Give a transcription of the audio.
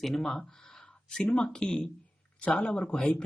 సినిమాకి చాలా వరకు హైప్.